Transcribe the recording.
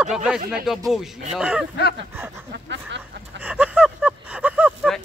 To wezmę do buzi, no.